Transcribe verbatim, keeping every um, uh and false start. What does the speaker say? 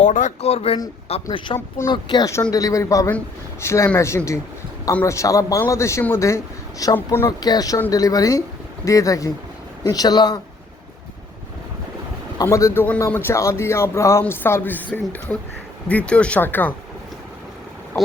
Order করবেন, আপনি সম্পূর্ণ cash on delivery পাবেন সেলাই মেশিনটি। আমরা সারা বাংলাদেশের মধ্যে সম্পূর্ণ cash on delivery দিয়ে থাকি ইনশাল্লাহ। আমাদের দোকান নাম হচ্ছে আদি Abraham service centre, দ্বিতীয় শাখা।